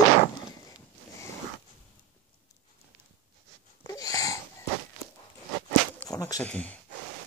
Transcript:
Φώναξε την.